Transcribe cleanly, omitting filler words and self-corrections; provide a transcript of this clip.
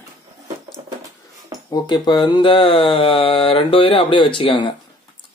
Okay, இப்போ இந்த ரெண்டு ஒயரும் அப்படியே வச்சுக்கோங்க.